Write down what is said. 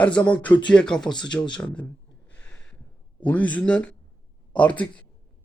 Her zaman kötüye kafası çalışan demek. Onun yüzünden artık.